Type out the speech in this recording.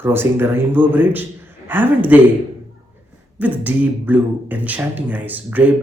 Crossing the rainbow bridge, haven't they? With deep blue, enchanting eyes draped